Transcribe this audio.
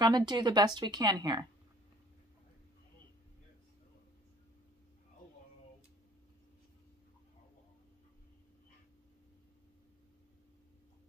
Gonna do the best we can here.